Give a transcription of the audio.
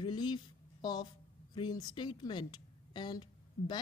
Relief of reinstatement and